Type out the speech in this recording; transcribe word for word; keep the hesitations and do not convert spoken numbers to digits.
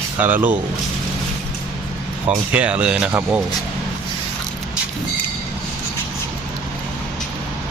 คาราโล ของแท้เลยนะครับ โอ้